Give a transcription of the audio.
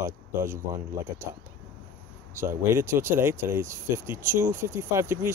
Does run like a top. So I waited till today. Today's 52, 55 degrees.